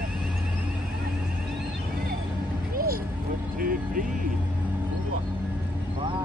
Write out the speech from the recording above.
1, 2, 3, 4, 5.